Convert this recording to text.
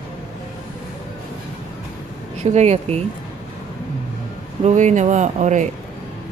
Shugayaki? Lugay na wa, ore.